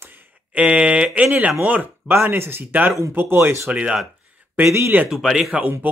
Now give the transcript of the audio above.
En el amor vas a necesitar un poco de soledad. Pedile a tu pareja un poco.